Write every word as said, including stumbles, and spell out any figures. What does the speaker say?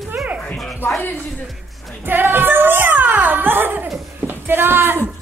Here. Why did you just? Ta-da! It's a Liam! Ta-da!